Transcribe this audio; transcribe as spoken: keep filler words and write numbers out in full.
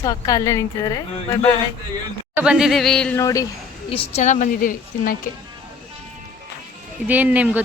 So ಅಕ್ಕ ಅಲ್ಲೇ ನಿಂತಿದ್ದಾರೆ. ಬಾಯ್ ಬಾಯ್. ಬಂದಿದ್ದೀವಿ ಇಲ್ಲಿ ನೋಡಿ, ಇಷ್ಟು ಜನ ಬಂದಿದ್ದೀವಿ ತಿನ್ನಕ್ಕೆ. ಇದೇನು ನೇಮ್ ಗೊತ್ತ?